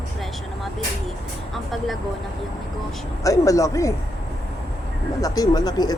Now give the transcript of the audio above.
Presyo ng mga bilihin ang paglago ng iyong negosyo? Ay, malaki. Malaki, malaking.